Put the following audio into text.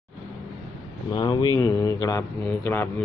มาวิ่งกลับกลับ